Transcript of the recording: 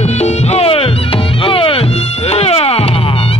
Iya.